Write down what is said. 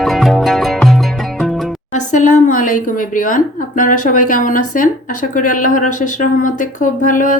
আসসালামু আলাইকুম এভরিওয়ান, আপনারা সবাই কেমন আছেন? আশা করি আল্লাহর অশেষ রহমতে খুব ভালো।